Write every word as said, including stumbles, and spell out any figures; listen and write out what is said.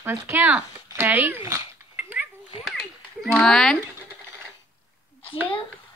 Let's count. Ready? One, Two.